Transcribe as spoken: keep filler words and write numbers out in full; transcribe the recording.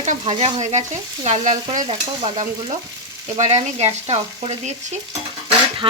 এটা ভাজা হয়ে গেছে লাল লাল করে, দেখো বাদামগুলো। এবারে আমি গ্যাসটা অফ করে দিয়েছি। এবারে।